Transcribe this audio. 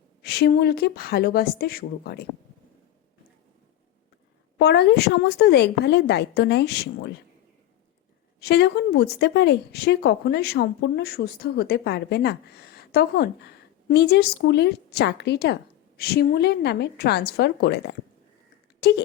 শিমুলকে ভালোবাসতে শুরু করে। পরাগের সমস্ত দেখভালের দায়িত্ব নেয় শিমুল। সে যখন বুঝতে পারে সে কখনোই সম্পূর্ণ সুস্থ হতে পারবে না, তখন নিজের স্কুলের চাকরিটা শিমুলের নামে ট্রান্সফার করে দেয়। ঠিক।